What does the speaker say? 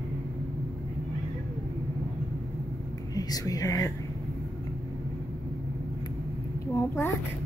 Hey, sweetheart. You all black?